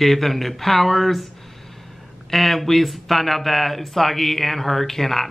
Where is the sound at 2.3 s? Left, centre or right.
Centre.